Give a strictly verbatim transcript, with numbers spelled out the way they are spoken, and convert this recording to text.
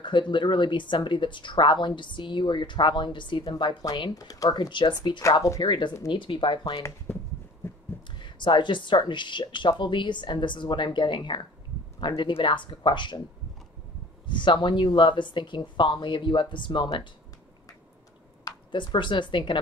Could literally be somebody that's traveling to see you, or you're traveling to see them by plane, or it could just be travel, period. It doesn't need to be by plane. So I was just starting to sh- shuffle these, and this is what I'm getting here. I didn't even ask a question. Someone you love is thinking fondly of you at this moment. This person is thinking